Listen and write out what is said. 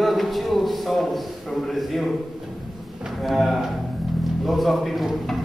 Gonna do two songs from Brazil. Loads of people.